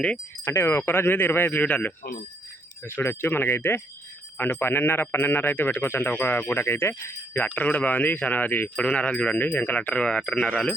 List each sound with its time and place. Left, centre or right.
0.4 s a man's voice: left
2.8 s a man's voice: left
7.4 s speech: centre